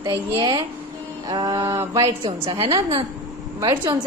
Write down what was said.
ते ये है वाइट चौंसा, है ना? वाइट चौंसा।